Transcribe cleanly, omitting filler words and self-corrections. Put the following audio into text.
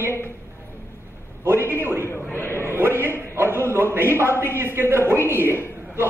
है। हो रही कि नहीं हो रही? हो रही है। और जो लोग नहीं मानते कि इसके अंदर हो ही नहीं है, तो।